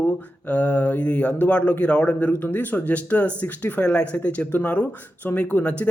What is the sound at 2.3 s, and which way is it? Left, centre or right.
Speech, left.